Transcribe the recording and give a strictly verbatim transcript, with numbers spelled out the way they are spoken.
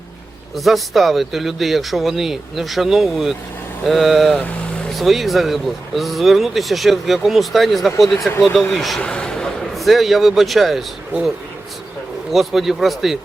Заставити людей, якщо вони не вшановують е, своїх загиблих, звернутися ще, в якому стані знаходиться кладовище. Це я вибачаюсь, о, Господі прости.